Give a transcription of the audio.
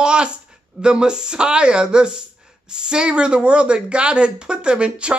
Lost the Messiah, the Savior of the world that God had put them in charge.